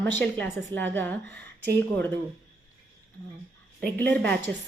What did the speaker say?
Commercial classes లాగా చేయకూడదు. Regular batches.